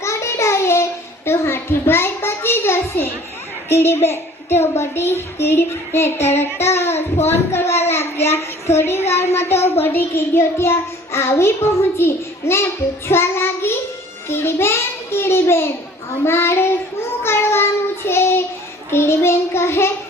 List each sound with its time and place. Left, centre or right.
0.0 s child singing: left
1.9 s a sound: left
3.7 s a child's voice: left
17.2 s child singing: left
18.9 s a child's voice: left